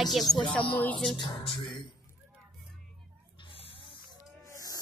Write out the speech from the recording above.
Like it for some reason.